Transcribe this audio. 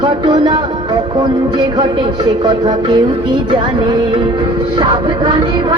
ঘটনা কখন যে ঘটে সে কথা কেউ কি জানে? সাবধানে।